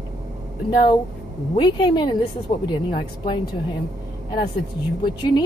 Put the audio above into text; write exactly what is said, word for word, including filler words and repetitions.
No, we came in and this is what we did. And, you know, I explained to him, and I said, you, what you need.